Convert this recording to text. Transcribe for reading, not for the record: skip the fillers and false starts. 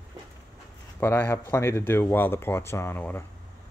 But I have plenty to do while the parts are on order.